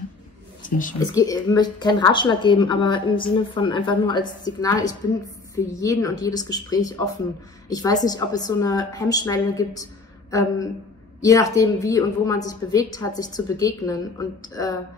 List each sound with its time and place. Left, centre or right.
0.6 s speech: left
1.1 s a woman's voice: centre
11.1 s a woman's voice: centre